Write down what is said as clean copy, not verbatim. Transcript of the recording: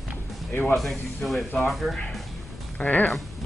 Awot thinks he's silly at soccer. I am.